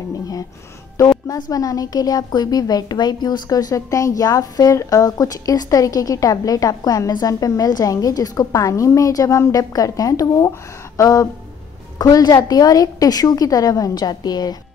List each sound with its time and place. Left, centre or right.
1.2 s a woman's voice: left
12.0 s a woman's voice: left